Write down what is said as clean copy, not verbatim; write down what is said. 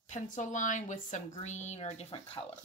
pencil line with some green or a different color.